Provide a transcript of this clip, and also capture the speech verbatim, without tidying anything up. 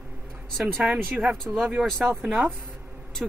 Sometimes you have to love yourself enough to